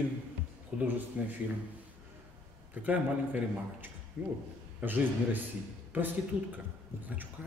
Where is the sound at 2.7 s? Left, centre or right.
Right.